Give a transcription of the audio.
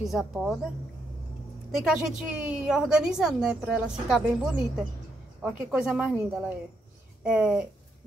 Fiz a poda. Tem que a gente ir organizando, né? Pra ela ficar bem bonita. Olha que coisa mais linda ela é.